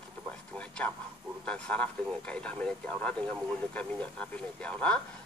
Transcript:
Kita buat setengah jam urutan saraf dengan kaedah magnetic aura dengan menggunakan minyak terapi magnetic aura.